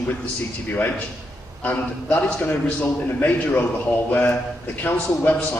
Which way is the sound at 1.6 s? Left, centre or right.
Left.